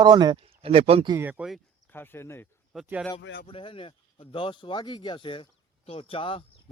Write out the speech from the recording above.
કરો ને એટલે પંખી એ કોઈ ખાશે નહીં. અત્યારે આપણે છે ને 10 વાગી ગયા છે, તો ચા.